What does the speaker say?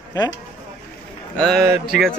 হ্যাঁ, ঠিক আছে।